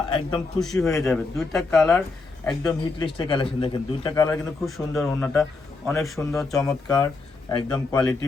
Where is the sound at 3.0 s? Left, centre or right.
Centre.